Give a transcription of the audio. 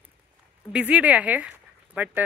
Busy day आहे, but.